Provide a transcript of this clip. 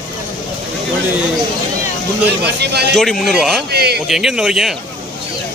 ஜோடி 300 ஜோடி 300 ரூபா. ஓகே, எங்கேருந்து வரீங்க?